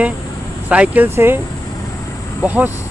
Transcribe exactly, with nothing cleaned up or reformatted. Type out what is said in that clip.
Cycle से बहुत।